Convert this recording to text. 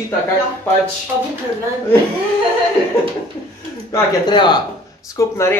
Kak pač. Pa bo kar ne. Kak je treba skupaj narediti.